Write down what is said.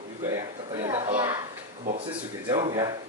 Juga ya, ternyata kalau ke Boxes juga jauh ya.